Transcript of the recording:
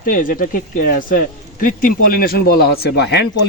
যেটাকে কৃত্রিম পলিনেশন বলা হচ্ছে বা হ্যান্ড।